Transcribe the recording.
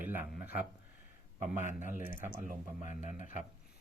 หลังนะครับ ประมาณนั้นเลยนะครับ อารมณ์ประมาณนั้นนะครับ